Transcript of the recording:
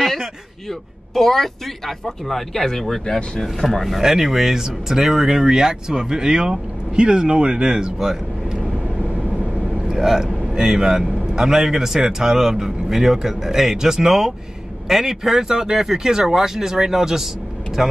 You 4, 3. I fucking lied. You guys ain't worth that shit. Come on now. Anyways, today we're gonna react to a video. He doesn't know what it is, but hey man, I'm not even gonna say the title of the video because hey, just know, any parents out there, if your kids are watching this right now, just tell